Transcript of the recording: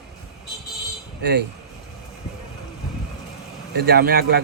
এই যে আমি আগলা।